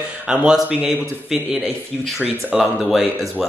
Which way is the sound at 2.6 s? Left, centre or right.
Centre.